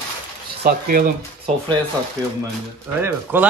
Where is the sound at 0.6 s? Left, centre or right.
Right.